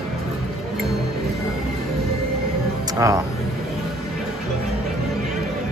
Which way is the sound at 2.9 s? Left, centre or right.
Centre.